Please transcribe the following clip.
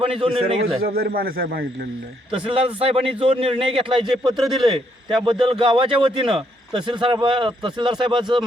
जो निर्णय घेतलाय, सर्व जबाबदारी माने साहेब मागितलेली आहे. तहसीलदार साहेबांनी जो निर्णय घेतलाय, जे पत्र दिले, त्याबद्दल गावाच्या वतीनं तहसीलदार साहेबाचं.